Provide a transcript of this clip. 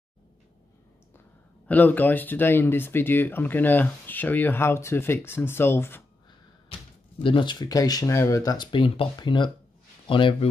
Hello guys, today in this video I'm gonna show you how to fix and solve the notification error that's been popping up on every